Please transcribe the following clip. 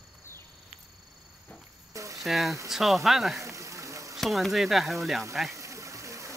现在吃好饭了，送完这一袋还有2袋。